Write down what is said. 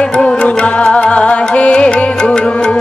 Waheguru.